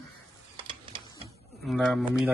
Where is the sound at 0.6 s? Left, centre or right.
Centre.